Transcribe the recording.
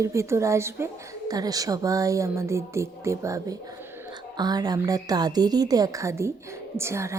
ভেতর আসবে তারা সবাই আমাদের দেখতে পাবে। আর আমরা তাদেরই দেখা দিই যারা।